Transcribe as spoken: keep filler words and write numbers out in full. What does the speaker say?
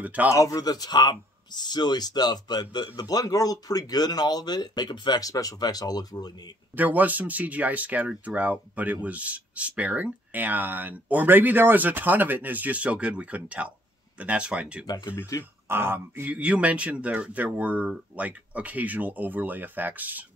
The top. Over the top silly stuff, but the, the blood and gore looked pretty good in all of it. Makeup effects, special effects all looked really neat. There was some C G I scattered throughout, but it was sparing, and or maybe there was a ton of it and it's just so good we couldn't tell. And that's fine too. That could be too. Um, you, you mentioned there, there were like occasional overlay effects.